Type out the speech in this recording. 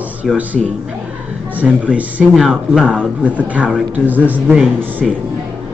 Your scene. Simply sing out loud with the characters as they sing.